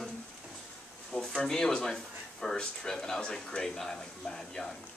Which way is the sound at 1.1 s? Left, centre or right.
Centre.